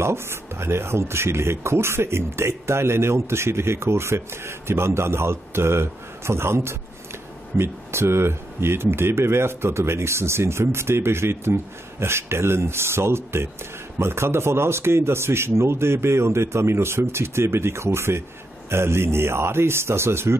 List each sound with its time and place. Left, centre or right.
0.0 s speech: right